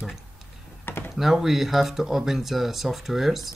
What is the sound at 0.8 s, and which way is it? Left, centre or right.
Computer keyboard, left.